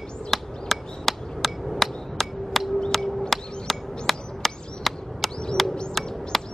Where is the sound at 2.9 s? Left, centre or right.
Centre.